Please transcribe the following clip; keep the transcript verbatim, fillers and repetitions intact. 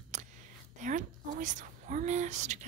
They aren't always the warmest.